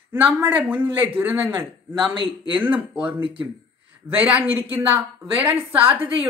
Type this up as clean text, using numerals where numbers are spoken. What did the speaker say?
നമ്മുടെ മുന്നിലെ ദുരന്തങ്ങൾ നമ്മെ എന്നും ഓർമ്മിക്കും. വരാനിരിക്കുന്ന, വരാൻ സാധ്യതയുള്ള.